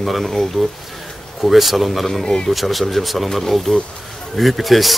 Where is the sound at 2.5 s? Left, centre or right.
Centre.